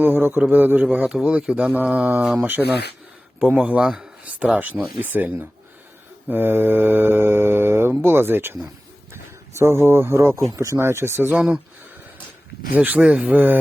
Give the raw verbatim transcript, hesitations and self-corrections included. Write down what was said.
Минулого року робили дуже багато вуликів, дана машина помогла страшно і сильно. Е, була зичена. Цього року, починаючи з сезону, зайшли в